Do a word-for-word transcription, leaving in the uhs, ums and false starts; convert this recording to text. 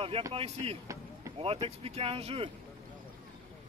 Viens par ici, on va t'expliquer un jeu.